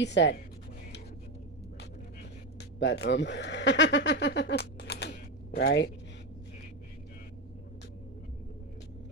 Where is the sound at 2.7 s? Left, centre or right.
Left.